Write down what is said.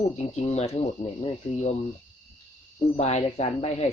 พูดจริง ๆ มาทั้งหมดเนี่ยนั่นคือโยม อุบายในการใบ้ให้